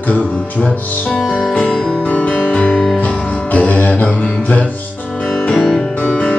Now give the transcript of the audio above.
Dress and a denim vest.